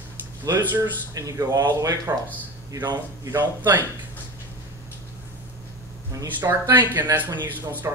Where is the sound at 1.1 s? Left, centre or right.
Right.